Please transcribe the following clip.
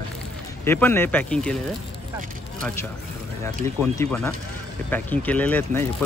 हे पण नाही पॅकिंग केलेलं आहे. अच्छा, हे बघा, यातली कोणती पण हा, हे पॅकिंग केलेले आहेत ना, हे पण.